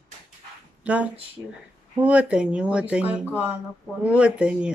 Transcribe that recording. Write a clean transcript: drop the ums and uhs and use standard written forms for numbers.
Да. Вот они, вот они. Вот они.